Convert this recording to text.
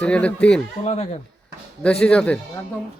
সিরিয়ালের 3। তোলা দেখেন। দেশি জাতের। একদম।